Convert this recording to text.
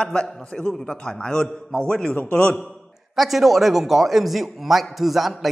Vậy nó sẽ giúp chúng ta thoải mái hơn, máu huyết lưu thông tốt hơn. Các chế độ ở đây gồm có êm dịu, mạnh, thư giãn, đánh.